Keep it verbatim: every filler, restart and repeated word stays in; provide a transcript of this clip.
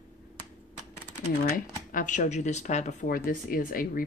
Anyway, I've showed you this pad before. This is a